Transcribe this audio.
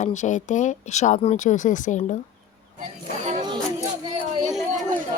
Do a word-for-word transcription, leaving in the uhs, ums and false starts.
మనిషి అయితే షాప్ను చూసేసిండు.